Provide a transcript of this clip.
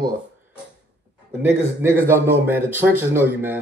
But niggas don't know, man. The trenches know you, man.